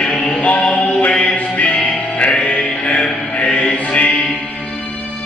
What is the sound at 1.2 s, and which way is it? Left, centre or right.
Music, left.